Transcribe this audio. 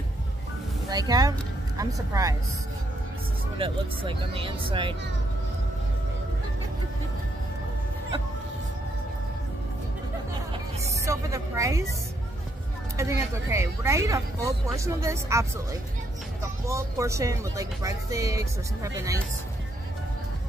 Like it? I'm surprised. This is what it looks like on the inside. So for the price, I think it's okay. Would I eat a full portion of this? Absolutely. Like a full portion with like breadsticks or some type of nice.